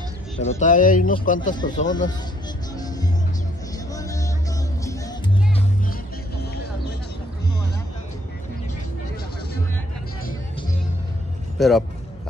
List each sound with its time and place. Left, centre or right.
0.4 s a man's voice: left
3.9 s music: centre
11.5 s speech: centre